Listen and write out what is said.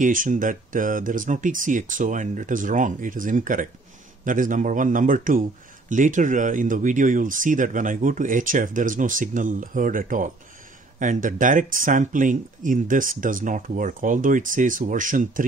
That there is no TCXO and it is wrong, it is incorrect. That is number one. Number two, later in the video you will see that when I go to HF there is no signal heard at all. And the direct sampling in this does not work. Although it says version 3.